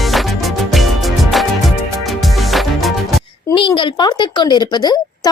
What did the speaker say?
நீங்கள் பார்த்துக் கொண்டிருப்பது.